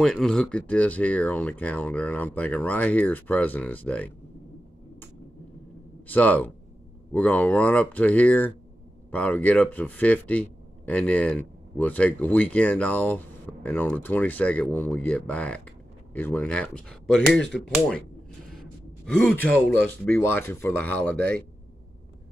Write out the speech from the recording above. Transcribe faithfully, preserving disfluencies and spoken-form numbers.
Went and looked at this here on the calendar, and I'm thinking right here is President's Day. So we're gonna run up to here, probably get up to fifty, and then we'll take the weekend off, and on the twenty-second when we get back is when it happens. But here's the point. Who told us to be watching for the holiday?